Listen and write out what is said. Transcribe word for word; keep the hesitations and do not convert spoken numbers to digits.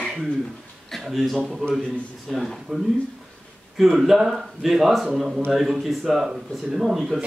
Plus, un des anthropologues généticiens les plus connus, que là, les races, on a, on a évoqué ça précédemment, Nicole.